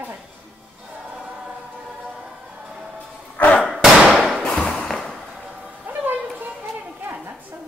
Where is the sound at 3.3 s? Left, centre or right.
Left.